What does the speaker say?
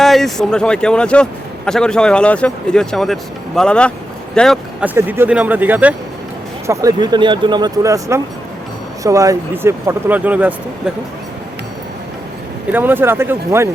Guys, তোমরা সবাই কেমন আছো? আশা করি সবাই ভালো আছো। এই যে হচ্ছে আমাদের বালাদা। যাই হোক, আজকে দ্বিতীয় দিন আমরা দীঘাতে। সকালে ভিউটা নেওয়ার জন্য আমরা চলে আসলাম। সবাই বিচে ফটো তোলার জন্য ব্যস্ত। দেখো, এটা মনে হচ্ছে রাতে কেউ ঘুমায়নি।